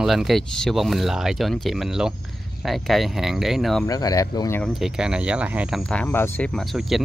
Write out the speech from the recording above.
Lên cây siêu bông mình lợi cho anh chị mình luôn. Đấy, cây hàng đế nôm rất là đẹp luôn nha anh chị. Cây này giá là 280 bao ship, mã số 9.